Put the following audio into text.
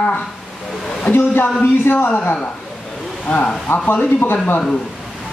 Ajo Jambi saya lah kalah. Apalagi Pekanbaru.